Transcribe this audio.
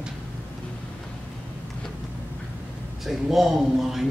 It's a long line.